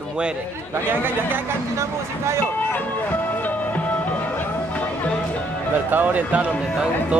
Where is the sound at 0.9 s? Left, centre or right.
Right.